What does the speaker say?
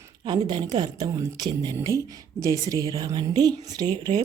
అని దానికి అర్థం వచ్చిందండి. జై శ్రీరామ్ అండి. రేపు.